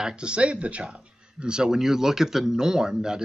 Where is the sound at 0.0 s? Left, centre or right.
Centre.